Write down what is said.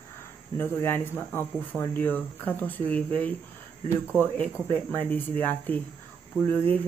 Notre organisme en profondeur. Quand on se réveille, le corps est complètement déshydraté. Pour le réveiller.